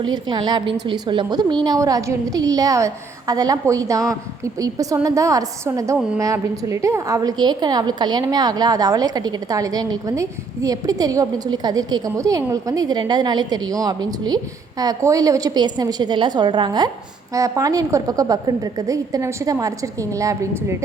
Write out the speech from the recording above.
சொல்லியிருக்கலாம்ல அப்படின்னு சொல்லி சொல்லும்போது மீனாவும் ராஜியும் வந்துட்டு இல்லை அதெல்லாம் பொய் தான், இப்போ சொன்னதான் அரசு சொன்னது தான் உண்மை அப்படின்னு சொல்லிட்டு அவளுக்கு கல்யாணமே ஆகலை, அது அவளே கட்டிக்கிட்ட தாலி தான், எங்களுக்கு வந்து இது எப்படி தெரியும் அப்படின்னு சொல்லி கதிர் கேட்கும்போது எங்களுக்கு வந்து இது ரெண்டாவது நாளே தெரியும் அப்படின்னு சொல்லி கோயிலில் வச்சு பேசின விஷயத்தெல்லாம் சொல்கிறாங்க. பாண்டியனுக்கு ஒரு பக்கம் பக்குன்னு இருக்குது, இத்தனை விஷயத்த மறைச்சிருக்கீங்களே அப்படின்னு சொல்லிட்டு.